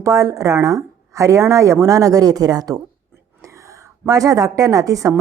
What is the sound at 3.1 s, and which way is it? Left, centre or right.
A woman's voice, right.